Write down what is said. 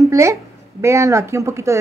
Simple, véanlo aquí un poquito de